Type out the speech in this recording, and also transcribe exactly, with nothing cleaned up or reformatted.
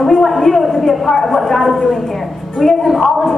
And we want you to be a part of what God is doing here. We give him all the